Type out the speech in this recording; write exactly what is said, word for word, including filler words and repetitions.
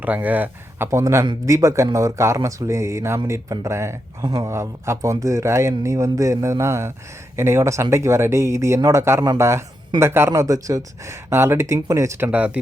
பண்ணுறாங்க. அப்போ வந்து நான் தீபக் அண்ணனை ஒரு காரணம் சொல்லி நாமினேட் பண்ணுறேன். அப்போ வந்து ராயன் நீ வந்து என்னன்னா என்னையோட சண்டைக்கு வர, டேய் இது என்னோட காரணம்டா, இந்த காரணத்தை வச்சு வச்சு நான் ஆல்ரெடி திங்க் பண்ணி வச்சுட்டேன்டா.